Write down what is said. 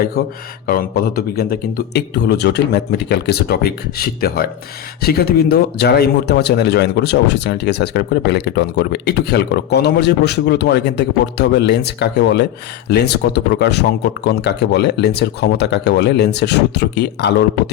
রাখো, কারণ পদার্থবিজ্ঞানটা কিন্তু একটু হলো জটিল, ম্যাথমেটিক্যাল কিছু টপিক শিখতে হয়। শিক্ষার্থীবৃন্দ, যারা এই মুহূর্তে আমার চ্যানেলে জয়েন করেছে অবশ্যই চ্যানেলটিকে সাবস্ক্রাইব করে বেল আইকনটি অন করবে। একটু খেয়াল করো, ক নম্বর যে প্রশ্নগুলো তোমার এখান থেকে পড়তে হবে, লেন্স কাকে বলে, লেন্স কত প্রকার, সংকট কোণ কাকে বলে, লেন্সের ক্ষমতা কাকে বলে, লেন্সের সূত্র কি, আলোর প্রতি